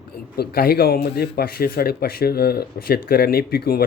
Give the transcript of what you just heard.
काही गावामध्ये 500 550 शेतकऱ्यांनी पीक विमा.